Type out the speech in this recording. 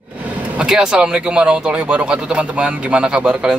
Oke, assalamualaikum warahmatullahi wabarakatuh teman-teman. Gimana kabar kalian?